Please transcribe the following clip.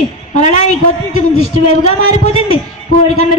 మరలా ఈ గోతం చికెన్ దిష్టి వైపుగా మారిపోతుంది. కోడి కన్న.